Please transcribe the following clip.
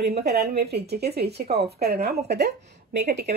මුලින්ම කරන්නේ මේ ෆ්‍රිජ් එකේ ස්විච් එක ඔෆ් කරනවා. මොකද මේක ටික